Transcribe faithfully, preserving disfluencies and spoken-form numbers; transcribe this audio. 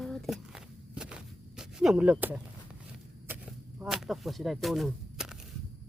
ยังมันเลิกเลย ว้าตกว่าสิได้ตัวหนึ่ง